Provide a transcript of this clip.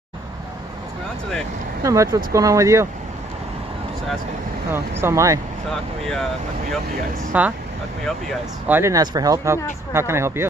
What's going on today? Not much. What's going on with you? I'm just asking. Oh, so am I. So how can we help you guys? Huh? How can we help you guys? Oh, I didn't ask for help. How can I help you?